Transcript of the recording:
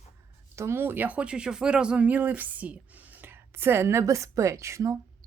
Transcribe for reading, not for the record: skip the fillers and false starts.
Тому я хочу, щоб ви розуміли всі. Це небезпечно.